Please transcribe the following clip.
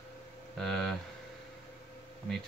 I need